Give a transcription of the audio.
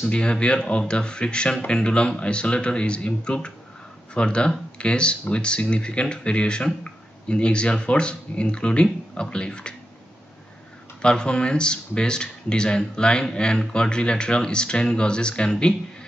Behavior of the friction pendulum isolator is improved for the case with significant variation in axial force, including uplift. Performance-based design. Line and quadrilateral strain gauges can be